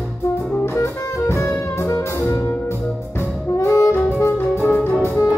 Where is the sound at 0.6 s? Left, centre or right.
Left.